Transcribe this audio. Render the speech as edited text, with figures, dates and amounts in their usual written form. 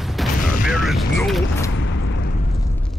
There is no.